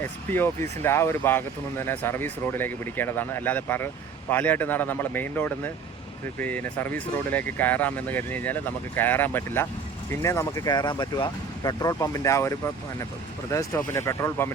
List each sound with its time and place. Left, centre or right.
0.3 s speech: centre